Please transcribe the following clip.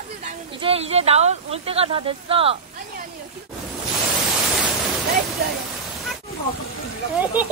이제 나올 때가 다 됐어. 아니요.